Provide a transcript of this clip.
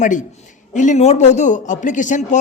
ಮಾಡಿ. ಇಲ್ಲಿ ನೋಡ್ಬೋದು, ಅಪ್ಲಿಕೇಶನ್ ಫಾರ್.